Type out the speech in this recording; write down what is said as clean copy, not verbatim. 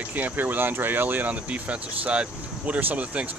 Camp here with Andrei Elliott on the defensive side. What are some of the things